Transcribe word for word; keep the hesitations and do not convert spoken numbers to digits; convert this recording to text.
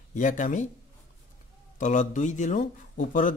ইয়াক আমি তলত দুই দিলোঁ, ওপৰত।